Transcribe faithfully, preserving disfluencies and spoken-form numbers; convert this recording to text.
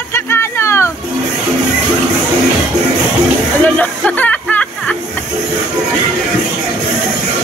Kakano? Ano na?